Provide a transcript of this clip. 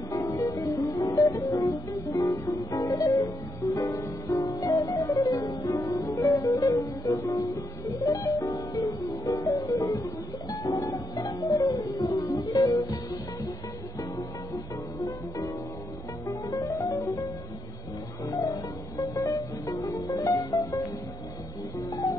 (no speech)